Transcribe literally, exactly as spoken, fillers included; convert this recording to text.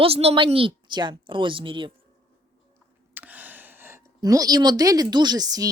Різноманіття розмірів. Ну і моделі дуже свіжі.